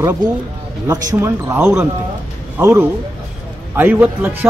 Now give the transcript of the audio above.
ಪ್ರಭು ಲಕ್ಷ್ಮಣ್ ರಾವ್ರಂತೆ ಅವರು 50 ಲಕ್ಷ.